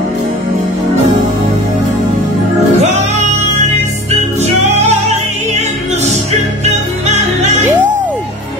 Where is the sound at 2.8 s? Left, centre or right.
Right.